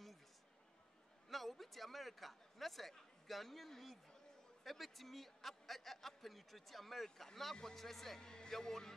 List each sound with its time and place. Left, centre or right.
1.3 s a man's voice: centre
8.2 s speech: centre